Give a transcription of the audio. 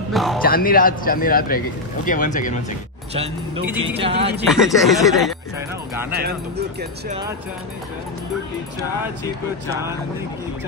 चांदनी रात, चांदनी रात रह गई। Okay, one second, one second. Chandu की चाची है ना, वो गाना है ना। चंदू के चाचा ने चंदू की चाची को चांदनी की।